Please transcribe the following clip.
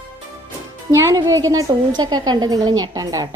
ഞാൻ ഉപയോഗിക്കുന്ന ടൂൾസൊക്കെ കണ്ട് നിങ്ങൾ ഞെട്ടണ്ട കേട്ടോ.